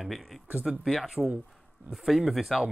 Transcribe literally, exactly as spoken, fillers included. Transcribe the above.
Because the, the actual the theme of this album.